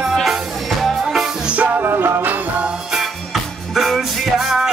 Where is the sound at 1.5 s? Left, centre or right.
Right.